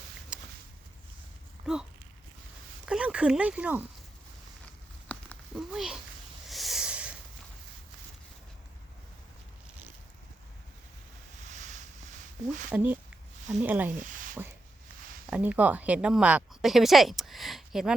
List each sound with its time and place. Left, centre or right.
0.3 s a sound: centre
1.7 s speech: centre
2.8 s speech: centre
4.6 s a sound: centre
11.5 s boat: right
12.7 s speech: centre
15.3 s a woman's voice: centre